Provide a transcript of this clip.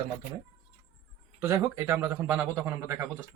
মাধ্যমে। তো যাই হোক, এটা আমরা যখন বানাবো তখন আমরা দেখাবো। জাস্ট।